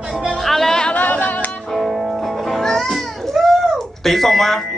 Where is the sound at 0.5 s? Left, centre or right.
Centre.